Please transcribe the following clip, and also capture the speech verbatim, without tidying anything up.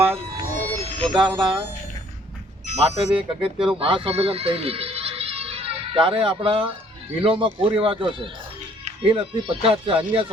સુધારણા માટેની એક અગત્યનું મહાસંમેલન થઈ રહ્યું છે, ત્યારે આપણા ભીલોમાં કુરિવાજો છે એ લગતી પચાસ છે. અન્ય.